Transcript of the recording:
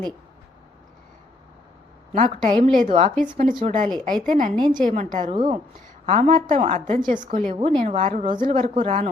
నాకు టైం లేదు, ఆఫీస్ పని చూడాలి. అయితే నన్నేం చేయమంటారు? ఆ మాత్రం అర్థం చేసుకోలేవు. నేను వారం రోజుల వరకు రాను.